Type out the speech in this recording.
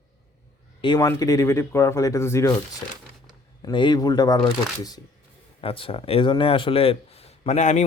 এই ওয়ানকে ডেরিভেটিভ করার ফলে এটা তো জিরো হচ্ছে। মানে এই ভুলটা বারবার করতেছি। আচ্ছা, এই জন্যে আসলে মানে আমি।